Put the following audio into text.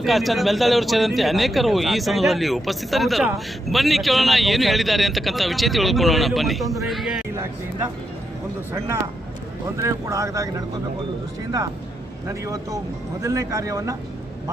ಕಾಚನ್ ಬೆಲ್ದಾಳೆ ಅವರು ಸೇರಿದಂತೆ ಅನೇಕರು ಈ ಸಂದರ್ಭದಲ್ಲಿ ಉಪಸ್ಥಿತರಿದ್ದರು. ಬನ್ನಿ ಕೇಳೋಣ, ಏನು ಹೇಳಿದ್ದಾರೆ ಅಂತಕ್ಕಂಥ ವಿಷಯ ತಿಳಿದುಕೊಳ್ಳೋಣ ಬನ್ನಿ. ಮತ್ತೊಂದು ರೈಲಿಗೆ ಇಲಾಖೆಯಿಂದ ಒಂದು ಸಣ್ಣ ತೊಂದರೆ ಕೂಡ ಆಗದಾಗೆ ನಡ್ಕೋಬೇಕು ಅನ್ನೋ ದೃಷ್ಟಿಯಿಂದ ನನಗೆ ಇವತ್ತು ಮೊದಲನೇ ಕಾರ್ಯವನ್ನು.